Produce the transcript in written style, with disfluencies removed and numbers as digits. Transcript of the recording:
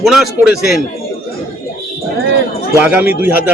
সর্বনাশ করেছেন। তো আগামী 2000।